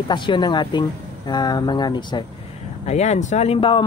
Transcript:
Limitasyon ng ating mga mixer. Ayan, so halimbawa.